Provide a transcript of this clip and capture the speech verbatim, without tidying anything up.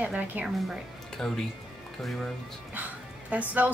But I can't remember it. Cody. Cody Rhodes. That's, that was